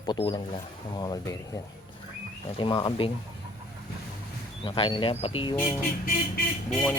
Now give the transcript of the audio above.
Putulan nila ng mga mulberry. Yan. Ito yung mga kambing. Nakain nila. Pati yung bunga.